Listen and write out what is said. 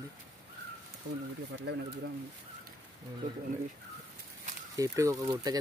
ටික පටලැවෙන එක පුරාම. ෂේප් එක ඔක ගොට්ට.